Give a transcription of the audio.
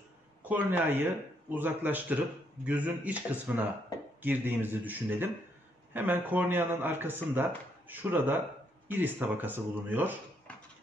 Korneayı uzaklaştırıp gözün iç kısmına girdiğimizi düşünelim. Hemen korneanın arkasında şurada iris tabakası bulunuyor.